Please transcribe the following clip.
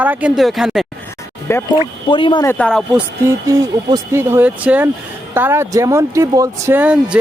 কিন্তু এখানে ব্যাপক পরিমাণে তারা উপস্থিত হয়েছেন। তারা যেমনটি বলছেন যে